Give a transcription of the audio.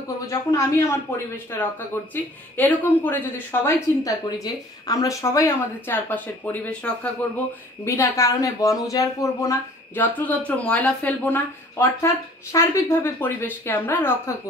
করব যখন আমি আমার পরিবেশটা রক্ষা করছি। এরকম করে যদি সবাই চিন্তা করি যে আমরা সবাই আমাদের চারপাশের পরিবেশ রক্ষা করব, বিনা কারণে বন উজাড় করব না, যত্রতত্র ময়লা ফেলবো না, অর্থাৎ সার্বিকভাবে পরিবেশকে আমরা রক্ষা করব।